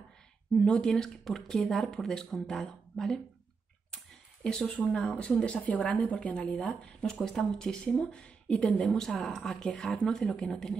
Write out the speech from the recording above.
No tienes por qué dar por descontado, ¿vale? Eso es un desafío grande porque en realidad nos cuesta muchísimo y tendemos a quejarnos de lo que no tenemos.